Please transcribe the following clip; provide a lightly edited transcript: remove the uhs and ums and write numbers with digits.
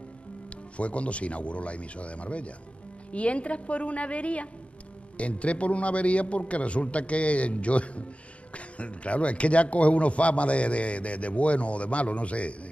Fue cuando se inauguró la emisora de Marbella. ¿Y entras por una avería? Entré por una avería porque resulta que yo, claro, es que ya coge uno fama de bueno o de malo, no sé.